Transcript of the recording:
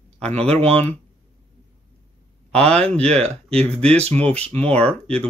Another one. And yeah, if this moves more, it